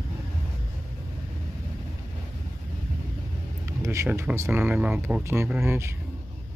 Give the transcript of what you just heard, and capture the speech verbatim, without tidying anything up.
Deixar ele funcionando aí mais um pouquinho pra gente.